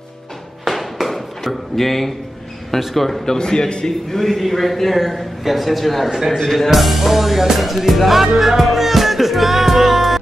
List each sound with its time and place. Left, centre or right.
0.7 s tap: centre
1.0 s chop: centre
2.8 s a man's voice: centre
3.3 s a man's voice: left
4.1 s a man's voice: centre
6.0 s a man's voice: centre
6.3 s speech: centre
6.7 s a man's voice: centre
8.3 s music: centre